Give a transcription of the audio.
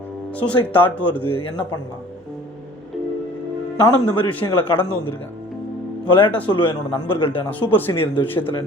Suicide thought வருது, என்ன பண்ணலாம்? நானும் இந்த மாதிரி விஷயங்களை கடந்து வந்திருக்கேன். விளையாட்டாக சொல்லுவேன் என்னோட நண்பர்கள்ட்ட, நான் சூப்பர் சீனியர் இந்த விஷயத்தில்.